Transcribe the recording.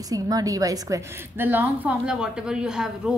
Sigma dy square. The long formula whatever you have wrote.